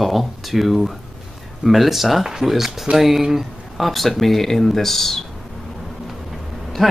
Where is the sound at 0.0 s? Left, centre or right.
Centre.